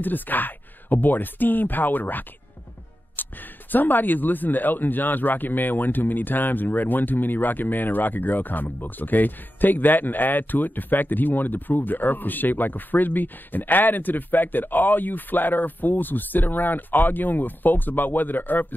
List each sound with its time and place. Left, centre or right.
0.0 s speech: left